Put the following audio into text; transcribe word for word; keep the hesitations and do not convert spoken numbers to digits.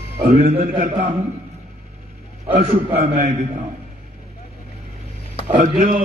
अभिनंदन करता हूं और शुभकामनाएं देता हूं। और जो।